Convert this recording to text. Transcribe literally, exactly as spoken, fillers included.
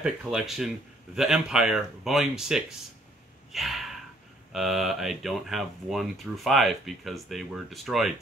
Epic Collection, The Empire, Volume six. Yeah. Uh, I don't have one through five because they were destroyed.